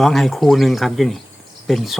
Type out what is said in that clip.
2 ให้คู่หนึ่งครับอยู่นี่ เป็น